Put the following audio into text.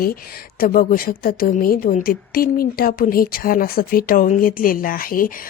तर बघू शकता तुम्ही, 2 ते 3 मिनटं आपण हे छान असं फेटाळून घेतलेलं आहे.